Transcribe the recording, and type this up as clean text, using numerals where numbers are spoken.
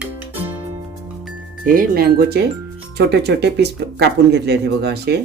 हे मँगोचे छोटे छोटे पीस कापून घेतले आहेत, हे बघा असे.